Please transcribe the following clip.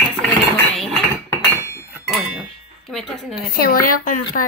Haciendo de comer, hija? Oye, oye, ¿qué me está haciendo de comer? Cebolla con.